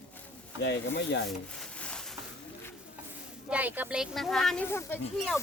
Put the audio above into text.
ใหญ่ก็ไม่ใหญ่ ใหญ่กับเล็กนะคะ เมื่อวานนี้คนไปเที่ยว